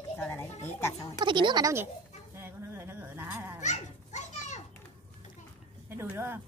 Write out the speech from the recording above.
Cho là đấy tí chặt xong rồi. Có thấy cái nước ở đâu nhỉ? Đây có nước rồi, nước ở ná ra rồi. Cái đùi đó.